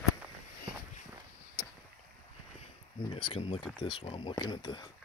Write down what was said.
You guys can look at this while I'm looking at the